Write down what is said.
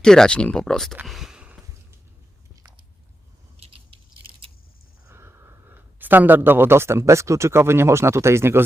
Tyrać nim po prostu. Standardowo dostęp bezkluczykowy, nie można tutaj z niego